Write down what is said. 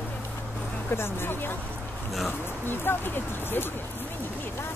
Go down there. No. 你到那个底下去，因为你可以拉。